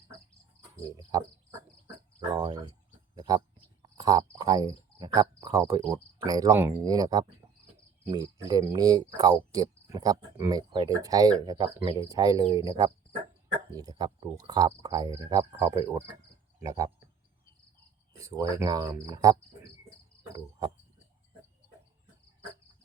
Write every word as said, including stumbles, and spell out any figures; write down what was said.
นี่นะครับ รอยนะครับ ขาบไข่นะครับ เข้าไปอุดในร่องนี้นะครับ มีดเล่มนี้เก่าเก็บนะครับ ไม่ค่อยได้ใช้นะครับ ไม่ได้ใช้เลยนะครับ นี่นะครับดูคราบไข่นะครับ เข้าไปอุดนะครับ สวยงามนะครับ ดูครับ